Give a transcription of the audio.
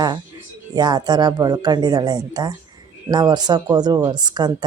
ಯಾವ ಥರ ಬಳ್ಕೊಂಡಿದ್ದಾಳೆ ಅಂತ. ನಾವು ಒರ್ಸೋಕೆ ಹೋದರೂ ಒರ್ಸ್ಕೊತ.